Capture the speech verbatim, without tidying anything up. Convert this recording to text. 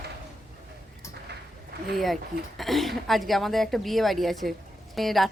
এই আর কি। আজকে আমাদের একটা বিয়ে বাড়ি আছে। রাত।